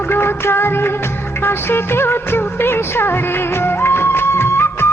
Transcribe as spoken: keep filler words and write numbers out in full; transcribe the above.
গোচরে আসে কেউ চুপি সারে।